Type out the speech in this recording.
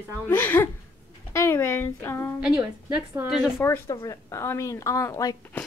Anyways, Anyways, next line. There's a forest over there. I mean, like.